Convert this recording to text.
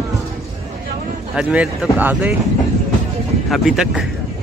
अजमेर तक आ गए अभी तक।